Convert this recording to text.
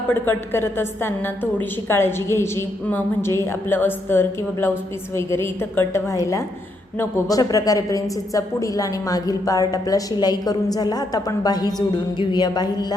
कापड कट करत असताना थोडीशी काळजी घ्यायची, म्हणजे आपलं अस्तर किंवा ब्लाऊज पीस वगैरे इथं कट व्हायला नको. अशा प्रकारे प्रिन्सेसचा पुढील आणि मागील पार्ट आपला शिलाई करून झाला. आता आपण बाही जोडून घेऊया. बाहीला.